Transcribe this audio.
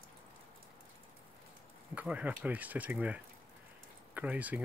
And quite happily sitting there grazing.